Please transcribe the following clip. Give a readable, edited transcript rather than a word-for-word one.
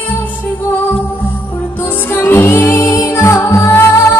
Yo sigo por tus caminos.